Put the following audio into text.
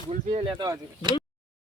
ગુલ્ફી લેતો હતો.